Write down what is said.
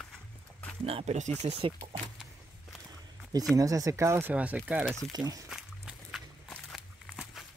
Nah, pero sí se secó. Y si no se ha secado, se va a secar, así que.